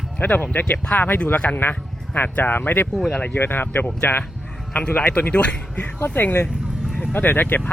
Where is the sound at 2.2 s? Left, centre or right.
Left.